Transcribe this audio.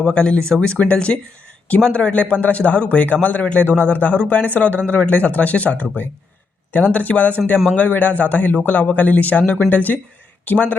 आवक आलेली 26 क्विंटलची. किमान दर भेटले 1510 रुपये, कमाल दर भेटले 2010 रुपये आणि सर्वात दर भेटले 1760 रुपये. त्यानंतरची बाजार समिती आहे मंगळवेढा, जात आहे लोकल, आवक आलेली 96 क्विंटलची. किमान दर.